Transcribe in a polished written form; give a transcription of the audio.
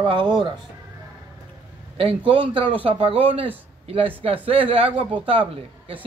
Trabajadoras, en contra de los apagones y la escasez de agua potable.